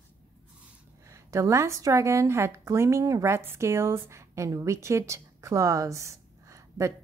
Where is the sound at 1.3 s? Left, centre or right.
Right.